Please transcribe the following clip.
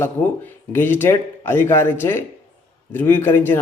Gazetted అధికారిచే ధృవీకరించిన.